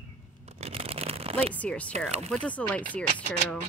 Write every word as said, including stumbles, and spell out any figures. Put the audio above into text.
Light Seer's Tarot. What does the Light Seer's Tarot